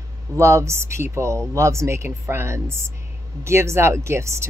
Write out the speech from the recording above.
Loves people, loves making friends, gives out gifts to